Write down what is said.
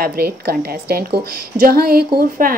Favourite contestant को। जहां एक और।